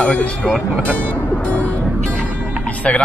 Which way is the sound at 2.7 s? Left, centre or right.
Left.